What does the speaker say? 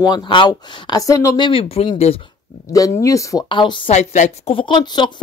One how I said no, maybe bring the news for outside, like for come talk.